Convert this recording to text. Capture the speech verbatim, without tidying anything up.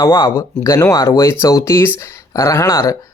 नवाब गनवार, वय चौतीस, राहणार.